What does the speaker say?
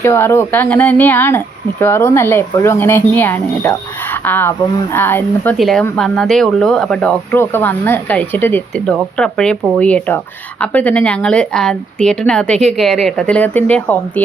മിക്കവാറും ഒക്കെ അങ്ങനെ തന്നെയാണ്. മിക്കവാറും എന്നല്ല, എപ്പോഴും അങ്ങനെ തന്നെയാണ് കേട്ടോ. അപ്പം ഇന്നിപ്പോൾ തിലകം വന്നതേ ഉള്ളൂ. അപ്പോൾ ഡോക്ടറും ഒക്കെ വന്ന് കഴിച്ചിട്ട് ഡോക്ടർ അപ്പോഴേ പോയി കേട്ടോ. അപ്പോൾ തന്നെ ഞങ്ങൾ തിയേറ്ററിനകത്തേക്ക് കയറി കേട്ടോ. തിലകത്തിന്റെ ഹോം.